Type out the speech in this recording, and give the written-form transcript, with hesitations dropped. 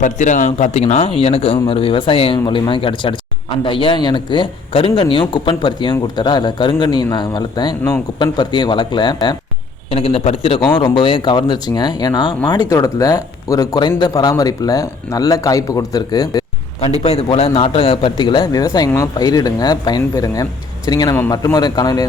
பருத்தி ரகம் பார்த்தீங்கன்னா எனக்கு ஒரு விவசாயம் மூலியமாக கிடச்சாச்சு. அந்த ஐயா எனக்கு கருங்கண்ணியும் குப்பன் பருத்தியும் கொடுத்தாரு. அதில் கருங்கண்ணி நான் வளர்த்தேன், இன்னும் குப்பன் பருத்தியை வளர்க்கல. எனக்கு இந்த பருத்தி ரகம் ரொம்பவே கவர்ந்துருச்சுங்க. ஏன்னா மாடி தோட்டத்தில் ஒரு குறைந்த பராமரிப்பில் நல்ல காய்ப்பு கொடுத்துருக்கு. கண்டிப்பாக இது போல் நாட்டு பருத்திகளை விவசாயிகளும் பயிரிடுங்க, பயன்பெறுங்க. சரிங்க, நம்ம மற்றொரு காணொலி.